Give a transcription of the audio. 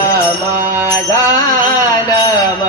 माझा.